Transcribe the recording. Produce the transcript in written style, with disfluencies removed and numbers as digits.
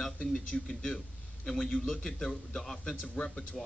Nothing that you can do. And when you look at the offensive repertoire.